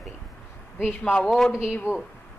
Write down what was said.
Bhishma vowed he